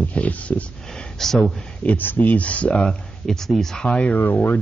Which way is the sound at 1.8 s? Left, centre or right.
Left.